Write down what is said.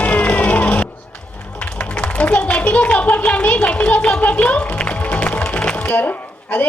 ఒకసారి గట్టిగా చప్పట్లు అండి, గట్టిగా చప్పట్లు. గారు. అదే.